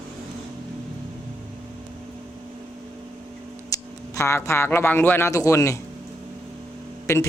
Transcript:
ผาก ผาก ระวังด้วยนะทุกคนนี่ เป็น